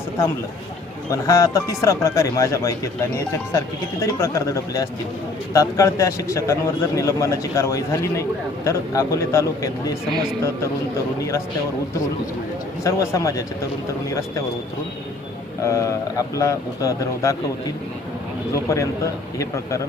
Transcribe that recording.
थांबलं. पण हा आता तिसरा प्रकार आहे माझ्या माहितीतला आणि याच्यासारखे कितीतरी प्रकार दडपले असतील. तात्काळ त्या शिक्षकांवर जर निलंबनाची कारवाई झाली नाही तर अकोले तालुक्यातले समस्त तरुण तरुणी रस्त्यावर उतरून, सर्व समाजाचे तरुण तरुणी रस्त्यावर उतरून आपला उपद्रव दाखवतील, जोपर्यंत हे प्रकरण.